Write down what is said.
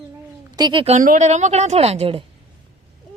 તે કે કંડોળે રમકડા થોડા જોડે.